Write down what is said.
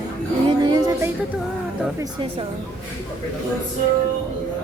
Ayun, ayun. Sa ito to, ah. Ito, princess, oh.